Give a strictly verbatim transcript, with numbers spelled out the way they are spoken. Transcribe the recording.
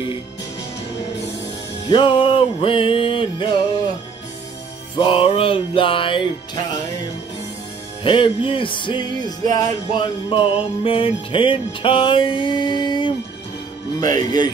You're a winner for a lifetime. If you seize that one moment in time, make it.